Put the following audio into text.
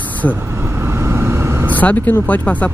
Sabe que não pode passar.